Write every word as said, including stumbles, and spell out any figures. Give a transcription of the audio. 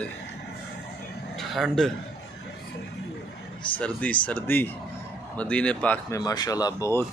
ठंड, सर्दी सर्दी मदीने पाक में माशाल्लाह बहुत।